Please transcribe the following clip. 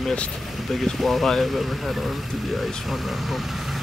Missed the biggest walleye I've ever had on through the ice on route home.